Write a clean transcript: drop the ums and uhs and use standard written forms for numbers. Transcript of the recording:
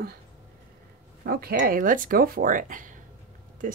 Okay, let's go for it.